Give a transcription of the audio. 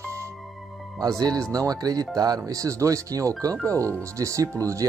Mas eles não acreditaram. Esses dois que iam ao campo são os discípulos de